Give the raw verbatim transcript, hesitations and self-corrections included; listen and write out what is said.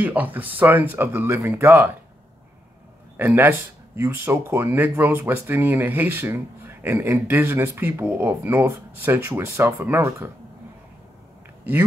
Are the sons of the living God. And that's you so-called Negroes, West Indian and Haitian, and indigenous people of North, Central, and South America. You